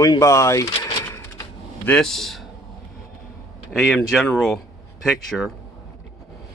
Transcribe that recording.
Going by this AM General picture,